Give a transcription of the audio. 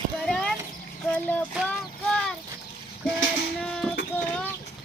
Karan कलपकर Kanak.